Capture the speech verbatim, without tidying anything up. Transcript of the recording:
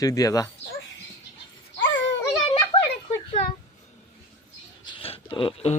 দিয়া যা। ওই না করে খুঁজবা।